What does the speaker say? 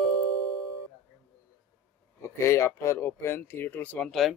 Okay, after open 3uTools one time.